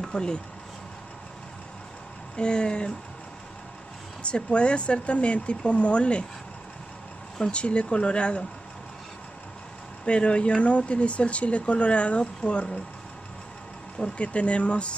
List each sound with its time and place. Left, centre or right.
0.1 s speech: left
2.3 s speech: left
4.2 s speech: left
7.3 s speech: centre
7.6 s speech: left
10.0 s speech: left
13.9 s speech: left